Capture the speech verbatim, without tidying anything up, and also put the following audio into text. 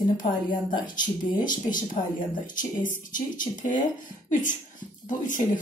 Paylayanda iki, beş, beşi paylayanda iki S iki, iki P üç. Bu üç elektron.